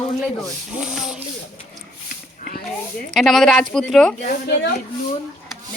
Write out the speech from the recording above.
এটা আমাদের রাজপুত্র।